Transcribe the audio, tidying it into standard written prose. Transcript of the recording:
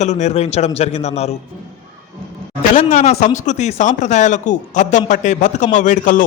నిర్వహించడం జరిగిందన్నారు. తెలంగాణ సంస్కృతి సాంప్రదాయాలకు అద్దం పట్టే బతుకమ్మ వేడుకల్లో.